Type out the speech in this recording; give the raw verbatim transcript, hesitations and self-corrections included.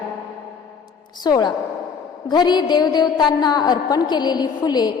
सोळा. घरी देवदेवतांना अर्पण केलेली फुले.